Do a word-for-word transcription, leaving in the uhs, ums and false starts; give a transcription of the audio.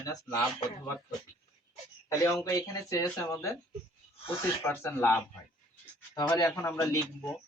Minus লাভ অথবা ক্ষতি। তাহলে অঙ্ক এখানে চেয়েছে আমাদের পঁচিশ পার্সেন্ট লাভ হয়। তাহলে এখন আমরা লিখব।